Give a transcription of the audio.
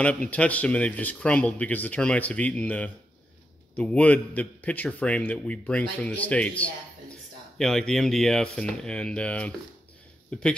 Up and touched them, and they've just crumbled because the termites have eaten the wood, the picture frame that we bring from the States. MDF and stuff. Yeah, like the MDF and the picture.